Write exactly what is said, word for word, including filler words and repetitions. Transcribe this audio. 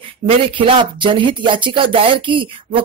मेरे खिलाफ जनहित याचिका दायर की। वह।